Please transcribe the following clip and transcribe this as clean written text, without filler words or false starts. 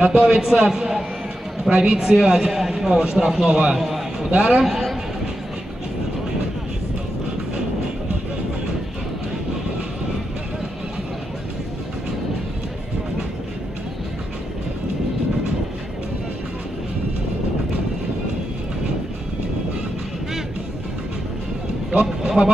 Готовится к пробитию одиночного штрафного удара.